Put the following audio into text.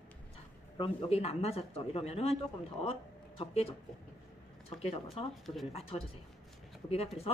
자, 그럼 여기는 안 맞았죠. 이러면은 조금 더 적게 접고 적게 접어서 여기를 맞춰주세요. 여기가 그래서.